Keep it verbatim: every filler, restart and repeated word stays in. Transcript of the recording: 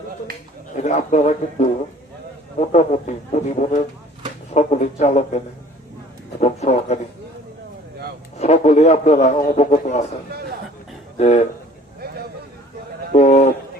এটা আপনারা কিন্তু মোটামুটি পরিবহনের সকলেই চালক এনে এবং সহকারী সকলেই আপনারা অবগত আছেন যে তো।